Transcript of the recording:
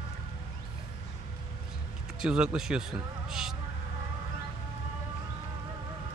Gittikçe uzaklaşıyorsun. Şşt.